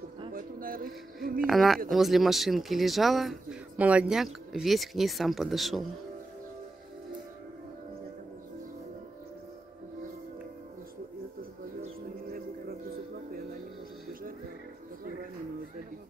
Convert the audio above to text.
Она возле машинки лежала. Молодняк весь к ней сам подошел. Я тоже боялась, что не дай бог прокусит лапу, и она не может бежать, а такую раненую добить.